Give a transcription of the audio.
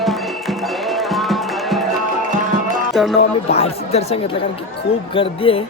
मित्रांनो, आम्ही बाहेरच दर्शन घेतलं कारण की खूप गर्दी आहे.